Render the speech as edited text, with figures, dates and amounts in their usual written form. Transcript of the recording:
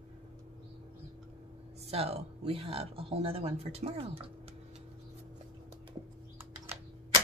So we have a whole nother one for tomorrow.